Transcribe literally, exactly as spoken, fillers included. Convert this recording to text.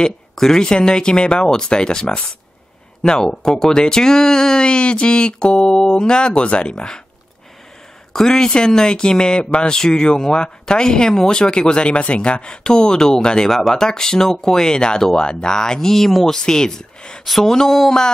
久留里線の駅名板をお伝えいたします。なお、ここで注意事項がござります。久留里線の駅名板終了後は大変申し訳ござりませんが、当動画では私の声などは何もせず、そのま